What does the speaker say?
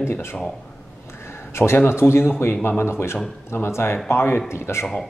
底的时候，首先呢，租金会慢慢的回升。那么在8月底的时候，